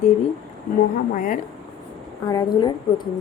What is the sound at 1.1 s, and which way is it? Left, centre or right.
Speech, left.